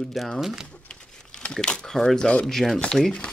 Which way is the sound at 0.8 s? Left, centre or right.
Centre.